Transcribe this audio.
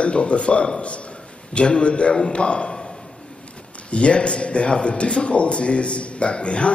Of the firms generate their own power. Yet they have the difficulties that we have.